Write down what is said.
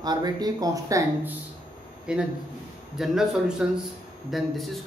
Arbitrary constants in a general solutions, then this is